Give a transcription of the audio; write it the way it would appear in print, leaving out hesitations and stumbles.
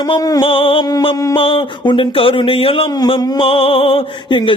அம்மா அம்மம்மா உந்தன் கருணையால் அம்மம்மா எங்கள்.